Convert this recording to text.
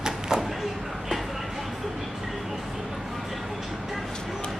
และยังปรับเอนสไลด์ความสูงให้เหมาะสมกับความยาวของชุดได้อีกด้วย